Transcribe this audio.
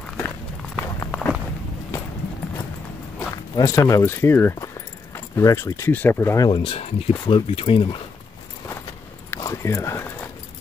Last time I was here, there were actually two separate islands, and you could float between them. But yeah.